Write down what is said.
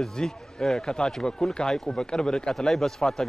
እዚህ ከታች በኩል ከሐይቁ በቅርብ ርቀት ላይ በስፋት።